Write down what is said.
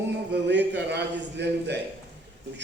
Велика радість для людей.